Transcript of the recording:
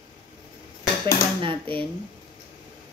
Open lang natin.